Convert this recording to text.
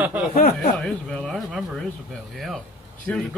Yeah, Isabel. I remember Isabel. Yeah. She was a